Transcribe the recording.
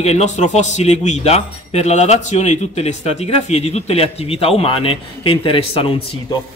Che è il nostro fossile guida per la datazione di tutte le stratigrafie, di tutte le attività umane che interessano un sito.